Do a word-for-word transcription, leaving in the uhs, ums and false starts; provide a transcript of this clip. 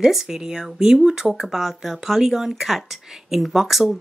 This video, we will talk about the polygon cut in voxel.